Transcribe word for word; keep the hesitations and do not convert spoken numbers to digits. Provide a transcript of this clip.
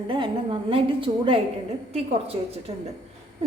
എണ്ണ നന്നായിട്ട് ചൂടായിട്ടുണ്ട്. തീ കുറച്ച് വെച്ചിട്ടുണ്ട്.